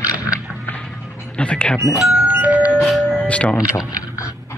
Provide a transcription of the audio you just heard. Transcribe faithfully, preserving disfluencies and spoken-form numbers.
Another cabinet. We'll start on top.